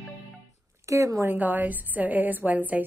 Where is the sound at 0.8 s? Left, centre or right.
Right.